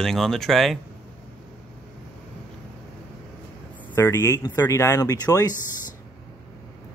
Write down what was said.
Everything on the tray. 38 and 39 will be choice.